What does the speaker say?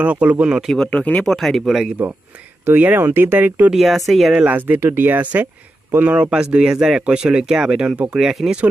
সকলোবোৰ নথি পত্ৰখিনি পঠাই দিব লাগিব। তো ইয়াৰে অন্তিম তাৰিখটো দিয়া আছে, ইয়াৰে লাষ্ট ডেটটো দিয়া আছে 15/5/2021লৈকে আবেদন প্ৰক্ৰিয়াখিনি।